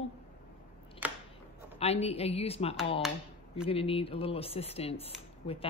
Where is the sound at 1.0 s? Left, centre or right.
Centre.